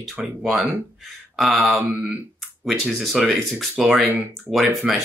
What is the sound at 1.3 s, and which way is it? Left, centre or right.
Speech, centre.